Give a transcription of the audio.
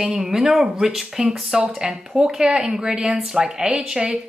Mineral-rich pink salt and pore care ingredients like AHA,